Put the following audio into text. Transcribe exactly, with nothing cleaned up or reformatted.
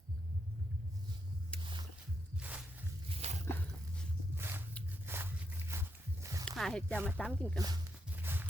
หาเห็ดแจ่วมาจ้ำกินกัน.